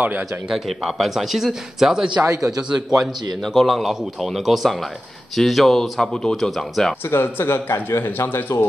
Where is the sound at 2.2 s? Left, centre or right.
Right.